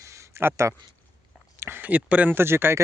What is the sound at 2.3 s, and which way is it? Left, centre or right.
Speech, right.